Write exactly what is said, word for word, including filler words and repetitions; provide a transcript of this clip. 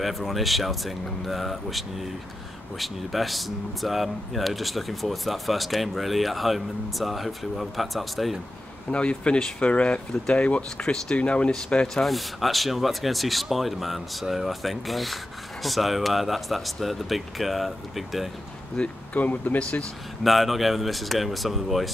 Everyone is shouting and uh, wishing you, wishing you the best, and um, you know, just looking forward to that first game really at home, and uh, hopefully we'll have a packed out stadium. And now you've finished for uh, for the day, what does Chris do now in his spare time? Actually, I'm about to go and see Spider-Man, so I think. Right. So uh, that's that's the the big uh, the big day. Is it going with the missus? No, not going with the missus, going with some of the boys.